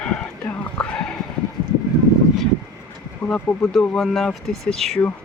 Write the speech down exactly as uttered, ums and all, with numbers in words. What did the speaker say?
Так. Була побудована в тисяча.